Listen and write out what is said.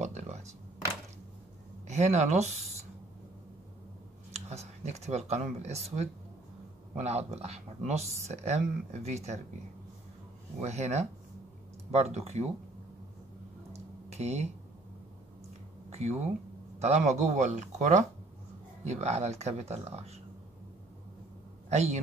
دلوقتي هنا نص، نكتب القانون بالاسود ونعوض بالأحمر، نص m v تربيع، وهنا برضو Q K Q، طالما جوه الكرة يبقى على ال capital R. اي.